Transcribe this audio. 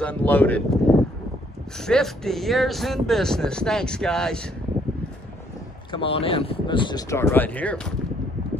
Unloaded. 50 years in business. Thanks, guys. Come on in. Let's just start right here.